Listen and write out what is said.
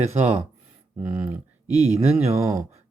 그래서 이 2는요.